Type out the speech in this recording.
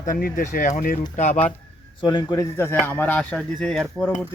তার নির্দেশে এখন এই রুটটা আবার সোলিং করে দিতেছে, আমার আশ্বাস দিছে। এর পরবর্তী।